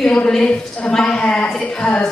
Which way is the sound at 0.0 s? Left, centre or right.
Centre.